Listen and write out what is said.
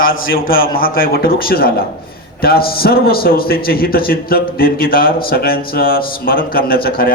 आज एवढा महाकाय वटवृक्ष झाला, त्या सर्व संस्थेचे हितचिंतक, देणगीदार सगळ्यांचं स्मरण करण्याचा खऱ्या.